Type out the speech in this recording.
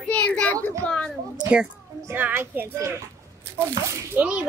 Sand at the bottom. Here. No, I can't see it.